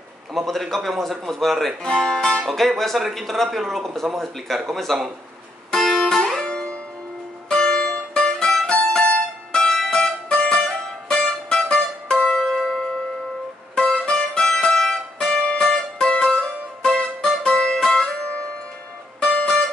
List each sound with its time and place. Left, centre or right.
0.3 s speech: centre
5.7 s music: centre
6.4 s music: centre
19.2 s music: centre